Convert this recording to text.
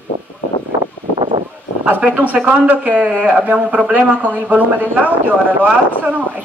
Aspetta un secondo che abbiamo un problema con il volume dell'audio, ora lo alzano e